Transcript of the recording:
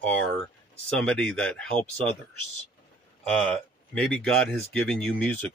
are somebody that helps others. Maybe God has given you musical.